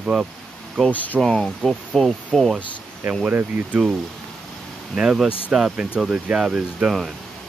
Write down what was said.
Up. Go strong, go full force, and whatever you do, never stop until the job is done.